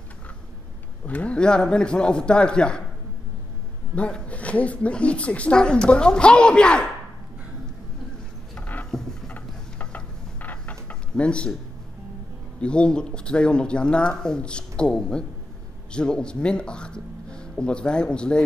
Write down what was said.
Oh ja? Ja, daar ben ik van overtuigd, ja. Maar geef me iets, ik sta in brand. Hou op jij! Mensen die 100 of 200 jaar na ons komen, zullen ons minachten, omdat wij ons leven.